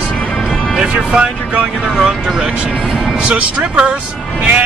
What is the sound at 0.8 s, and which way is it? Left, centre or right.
Speech, right.